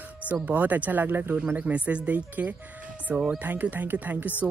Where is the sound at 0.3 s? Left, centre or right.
Right.